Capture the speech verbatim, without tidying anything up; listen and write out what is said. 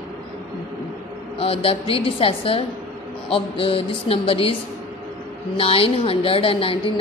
Uh, the predecessor of uh, this number is nine hundred ninety-nine.